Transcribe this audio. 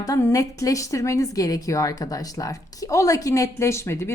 Netleştirmeniz gerekiyor arkadaşlar. Ki ola ki netleşmedi.